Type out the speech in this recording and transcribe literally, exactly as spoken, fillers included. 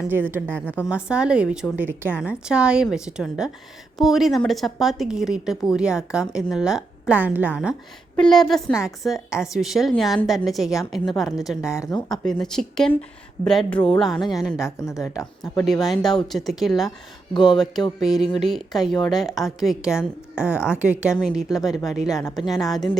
ചെയ്തിട്ടുണ്ടായിരുന്നു. അപ്പോൾ മസാല വേവിച്ചുകൊണ്ടിരിക്കുകയാണ്. ചായയും വെച്ചിട്ടുണ്ട്. പൂരി നമ്മുടെ ചപ്പാത്തി കീറിയിട്ട് പൂരിയാക്കാം എന്നുള്ള പ്ലാനിലാണ്. പിള്ളേരുടെ snacks as usual ഞാൻ തന്നെ ചെയ്യാം എന്ന് പറഞ്ഞിട്ടുണ്ടായിരുന്നു. അപ്പോൾ ഇന്ന് ചിക്കൻ ബ്രെഡ് റോളാണ് ഞാൻ ഉണ്ടാക്കുന്നത് കേട്ടോ. അപ്പോൾ ഡിവൈൻ ദാ ഉച്ചത്തേക്കുള്ള ഗോവയ്ക്ക ഉപ്പേരിയും കൂടി കയ്യോടെ ആക്കി വെക്കാൻ ആക്കി വെക്കാൻ വേണ്ടിയിട്ടുള്ള പരിപാടിയിലാണ്. അപ്പോൾ ഞാൻ ആദ്യം.